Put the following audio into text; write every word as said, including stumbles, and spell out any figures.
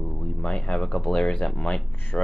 We might have a couple areas that might try.